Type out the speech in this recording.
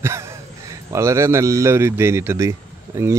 വളരെ നല്ലൊരു ഇതേനിട്ടത്. ഇനി.